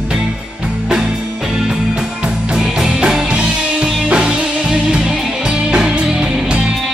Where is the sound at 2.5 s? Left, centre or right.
Centre.